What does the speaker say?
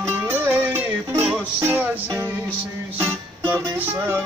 Μου λέει πως θα ζήσεις, θα βρεις.